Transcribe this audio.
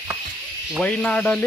ವಯನಾಡಲ್ಲಿ.